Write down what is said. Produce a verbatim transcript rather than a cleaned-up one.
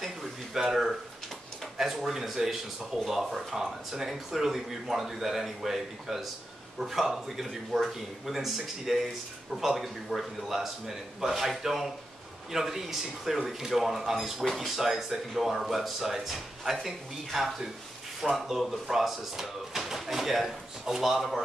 Think it would be better as organizations to hold off our comments. And, and clearly we'd want to do that anyway because we're probably gonna be working within sixty days, we're probably gonna be working to the last minute. But I don't, you know, the D E C clearly can go on, on these wiki sites, they can go on our websites. I think we have to front load the process though and get a lot of our